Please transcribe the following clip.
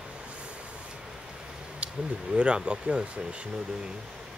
근데 왜 안 바뀌었어, 이 신호등이.